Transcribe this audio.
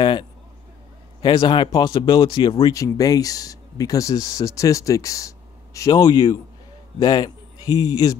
Has a high possibility of reaching base because his statistics show you that he is.